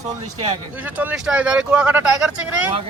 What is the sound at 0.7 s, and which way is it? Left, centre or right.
Speech, centre.